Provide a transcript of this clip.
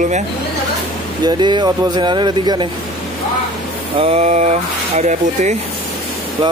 Sebelumnya. Jadi output senarnya ada tiga nih. Ada putih,